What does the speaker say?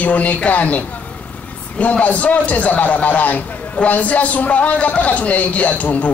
Ionekane nyumba zote za barabarani kuanzia Sumbawanga mpaka tunaingia Tunduma.